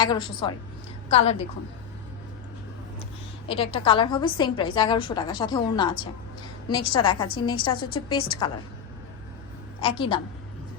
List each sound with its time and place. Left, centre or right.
0.0 s a woman's voice: centre
3.5 s a woman's voice: centre
9.8 s a woman's voice: centre